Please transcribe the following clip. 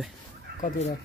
कतिवटा?